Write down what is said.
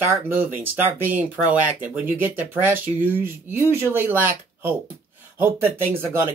Start moving. Start being proactive. When you get depressed, you usually lack hope. Hope that things are going to